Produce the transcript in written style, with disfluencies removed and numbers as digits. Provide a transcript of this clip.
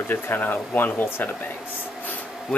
Just kind of one whole set of bangs.